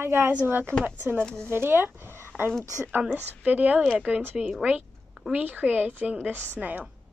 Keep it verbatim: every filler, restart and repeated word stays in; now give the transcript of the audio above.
Hi guys, and welcome back to another video. And on this video we are going to be re recreating this snail.